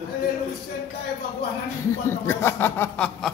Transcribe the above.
And then Lucien Diver go on and bottom.